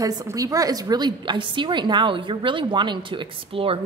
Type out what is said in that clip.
Because Libra is really, I see right now, you're really wanting to explore who